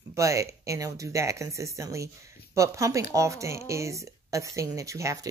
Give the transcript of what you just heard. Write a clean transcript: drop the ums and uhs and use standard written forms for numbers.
And it'll do that consistently. But pumping often is a thing that you have to